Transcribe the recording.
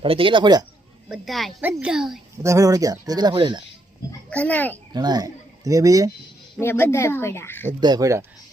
ફળે તે કેટલા ફોડ્યા? બધાય. બધા. બધા ફોડ્યા. ફોડ્યા તે કેટલા ફોડેલા? ઘણાય. ઘણા. તમે બે? મેં બધા પડ્યા. બધા ફોડ્યા.